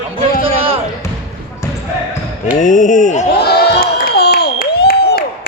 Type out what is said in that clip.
안 보였잖아. 오.